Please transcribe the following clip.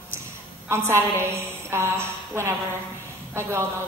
On Saturday, whenever, like we all know,